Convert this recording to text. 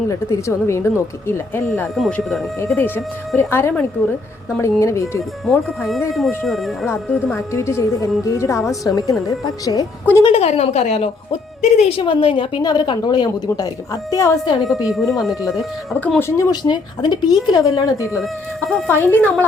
ഇട്ട് തിരിച്ചു വന്ന് വീണ്ടും നോക്കി, ഇല്ല, എല്ലാവർക്കും മുഷിപ്പ് തുടങ്ങി. ഏകദേശം ഒരു അരമണിക്കൂർ നമ്മളിങ്ങനെ വെയിറ്റ് ചെയ്തു. മോൾക്ക് ഭയങ്കരമായിട്ട് മുഷിഞ്ഞു തുടങ്ങി. അവൾ അതും ഇതും ആക്ടിവിറ്റി ചെയ്ത് എൻഗേജ്ഡ് ആവാൻ ശ്രമിക്കുന്നുണ്ട്. പക്ഷേ കുഞ്ഞുങ്ങളുടെ കാര്യം നമുക്കറിയാലോ, ഒത്തിരി ദേഷ്യം വന്നു കഴിഞ്ഞാൽ പിന്നെ അവരെ കൺട്രോൾ ചെയ്യാൻ ബുദ്ധിമുട്ടായിരിക്കും. അതേ അവസ്ഥയാണ് ഇപ്പോൾ പീഹുവിനും വന്നിട്ടുള്ളത്. അവൾക്ക് മുഷിഞ്ഞ് മുഷിഞ്ഞ് അതിന്റെ പീക്ക് ലെവലിലാണ് എത്തിയിട്ടുള്ളത്. അപ്പോൾ ഫൈനലി നമ്മൾ